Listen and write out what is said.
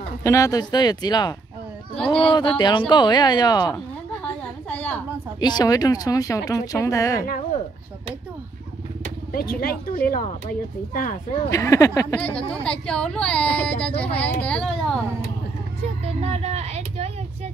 Cái nào tôi được gì là? Ô, tôi tiền lòng cổ ấy à giờ. Ít xong trong trong xong trong trong thế. Bé chỉ lấy tôi lấy lò, bây giờ chỉ ta sơ. Tôi tại chỗ luôn, cho chị hai để lo rồi.